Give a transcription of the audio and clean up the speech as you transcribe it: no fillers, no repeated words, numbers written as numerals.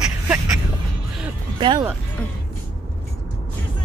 Bella.